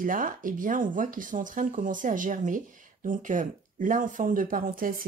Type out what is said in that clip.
Là, eh bien, on voit qu'ils sont en train de commencer à germer. Donc là, en forme de parenthèse, c'est